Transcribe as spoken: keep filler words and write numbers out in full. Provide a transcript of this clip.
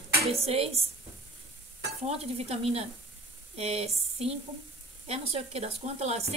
B seis, fonte de vitamina é, cinco, é não sei o que das contas lá.